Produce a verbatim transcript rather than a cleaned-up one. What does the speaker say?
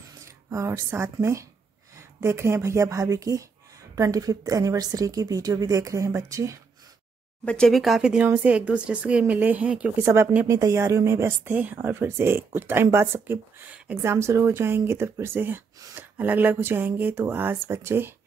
और साथ में देख रहे हैं भैया भाभी की twenty fifth anniversary की वीडियो भी देख रहे हैं बच्चे। बच्चे भी काफ़ी दिनों से एक दूसरे से मिले हैं क्योंकि सब अपनी अपनी तैयारियों में व्यस्त थे और फिर से कुछ टाइम बाद सबके एग्ज़ाम शुरू हो जाएंगे तो फिर से अलग अलग हो जाएंगे। तो आज बच्चे।